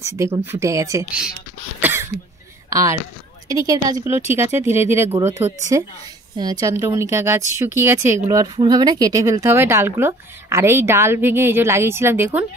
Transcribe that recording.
দেখুন ফুটে গেছে। আর এদিকের গাছগুলো ঠিক আছে, ধীরে ধীরে গ্রোথ হচ্ছে। চন্দ্রমল্লিকা গাছ শুকিয়ে গেছে, এগুলো আর ফুল হবে না, কেটে ফেলতে হবে ডালগুলো। আর এই ডাল ভেঙে এই যে লাগিয়েছিলাম দেখুন।